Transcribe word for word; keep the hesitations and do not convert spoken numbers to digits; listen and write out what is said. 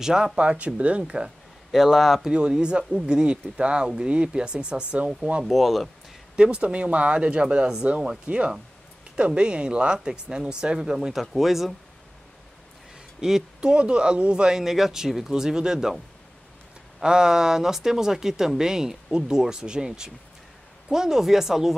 Já a parte branca, ela prioriza o grip, tá? O grip, a sensação com a bola. Temos também uma área de abrasão aqui, ó, que também é em látex, né? Não serve para muita coisa. E toda a luva é em negativo, inclusive o dedão. Ah, nós temos aqui também o dorso, gente. Quando eu vi essa luva